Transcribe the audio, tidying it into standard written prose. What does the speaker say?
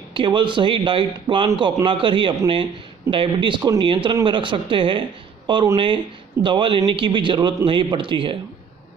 केवल सही diet plan को अपनाकर ही अपने डायबिटीज़ को नियंत्रण में रख सकते हैं और उन्हें दवा लेने की भी ज़रूरत नहीं पड़ती है।